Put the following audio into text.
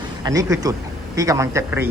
อันนี้คือจุดที่กำลังจะกรี